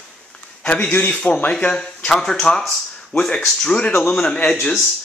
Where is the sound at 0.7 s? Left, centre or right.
Left.